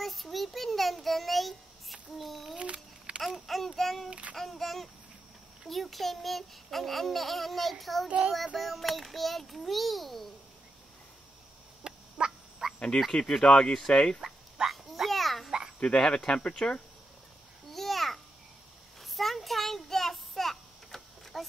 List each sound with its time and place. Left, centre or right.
0.0 s child singing: centre
2.5 s a sound: right
3.3 s a sound: centre
4.1 s child singing: right
4.4 s a sound: centre
5.7 s a child's voice: centre
11.8 s dog: right
12.6 s cricket: centre
13.1 s speech: centre
14.7 s a sound: centre
15.8 s speech: left
17.6 s babbling: centre
18.9 s child singing: centre